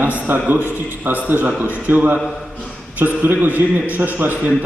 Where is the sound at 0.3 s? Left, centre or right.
Right.